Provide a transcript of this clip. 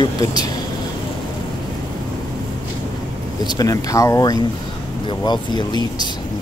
Stupid. It's been empowering the wealthy elite.